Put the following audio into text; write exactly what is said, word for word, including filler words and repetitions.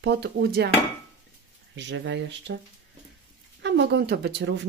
Podudzia, żywe jeszcze, a mogą to być również